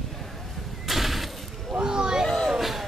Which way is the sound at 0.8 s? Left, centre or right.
Centre.